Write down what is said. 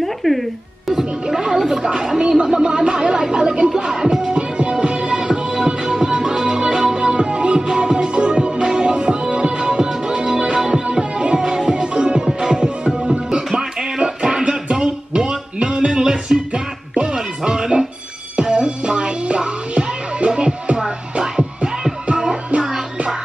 You're a hell of a guy. I mean, my, like pelican fly. My anaconda don't want none unless you got buns, hun. Oh my gosh. Look at her butt. Oh my gosh.